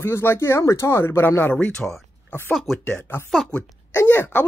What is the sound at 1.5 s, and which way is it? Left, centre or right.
Speech, centre.